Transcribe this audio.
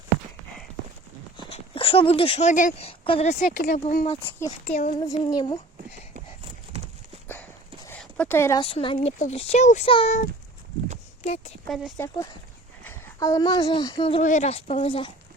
Якщо буде ще один квадроцикл або моцик їхати, я вам зніму. По той раз у мене не вийшло зняти квадроцикл. Але може, на другий раз повезе.